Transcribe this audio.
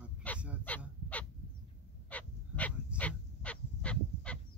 Подписаться.